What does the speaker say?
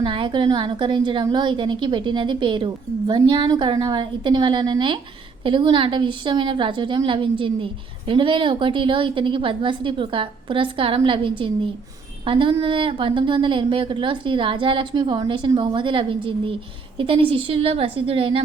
నాయకులను అనుకరించడంలో ఇతనికి పెట్టినది పేరు. ధ్వన్యానుకరణ ఇతని వలననే తెలుగునాట విశిష్టమైన ప్రాచుర్యం లభించింది. 2001లో ఇతనికి పద్మశ్రీ పురస్కారం లభించింది. 1981లో శ్రీ రాజాలక్ష్మి ఫౌండేషన్ బహుమతి లభించింది. ఇతని శిష్యుల్లో ప్రసిద్ధుడైన.